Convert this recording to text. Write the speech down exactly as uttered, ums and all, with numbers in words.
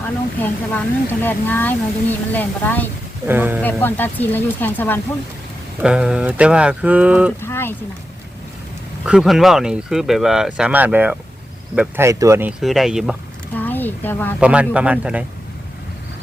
เอาลงแข่งสวรรค์จะแล่นง่ายมาอยู่นี่มันแล่นบ่ได้ เออ แบบบ่อนตัดสินแล้วอยู่แข่งสวรรค์พุ่น เออแต่ว่าคือ บ่อนสุดท้ายสินะ คือเพิ่นเว้านี่คือแบบว่าสามารถแบบแบบไถ่ตัวนี่คือได้อยู่บ่ ใช่แต่ว่า ประมาณประมาณเท่าไหร่?